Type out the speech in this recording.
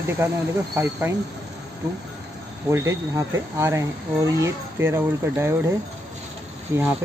दिखाने वाले को 5.2 वोल्टेज यहाँ पे आ रहे हैं और ये 13 वोल्ट का डायोड है यहाँ पे।